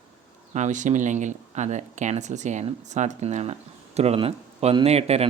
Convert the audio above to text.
ആവശ്യമില്ലെങ്കിൽ അത് ക്യാൻസൽ ചെയ്യാനും സാധിക്കുന്നതാണ്. തുടർന്ന് 182.